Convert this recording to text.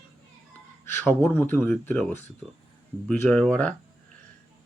সবরমতী নদীর তীরে অবস্থিত। বিজয়ওয়াড়া।